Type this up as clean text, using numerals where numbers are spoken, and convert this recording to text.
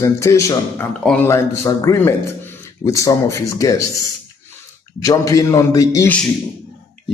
Presentation and online disagreement with some of his guests. Jumping on the issue,